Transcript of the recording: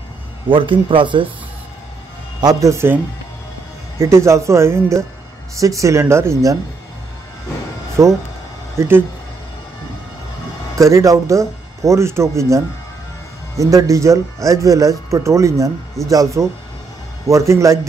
Working process of the same. It is also having the 6-cylinder engine. So it is carried out the 4-stroke engine in the diesel as well as petrol engine is also working like.